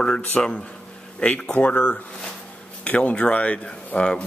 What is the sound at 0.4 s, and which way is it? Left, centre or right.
Speech, centre.